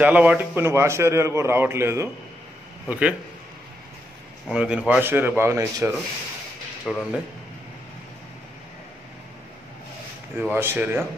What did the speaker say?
చాలా వాటికి కొన్ని వాష్ ఏరియాలు కూడా రావట్లేదు. ఓకే, మనకు దీనికి వాష్ ఏరియా బాగానే ఇచ్చారు చూడండి. ఇది వాష్ ఏరియా.